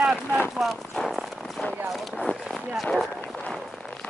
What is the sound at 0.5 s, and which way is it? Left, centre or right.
Speech, centre.